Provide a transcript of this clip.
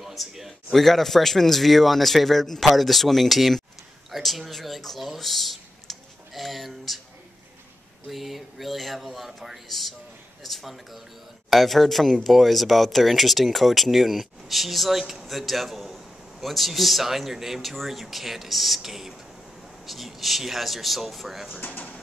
Once again. We got a freshman's view on his favorite part of the swimming team. Our team is really close, and we really have a lot of parties, so it's fun to go to. I've heard from the boys about their interesting coach, Newton. She's like the devil. Once you sign your name to her, you can't escape. She has your soul forever.